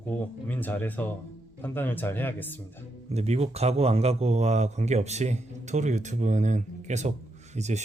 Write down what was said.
고민 잘해서 판단을 잘 해야겠습니다. 근데 미국 가고 안 가고와 관계없이 토르 유튜브는 계속 이제.